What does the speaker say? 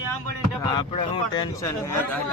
આપણે શું ટેન્શન?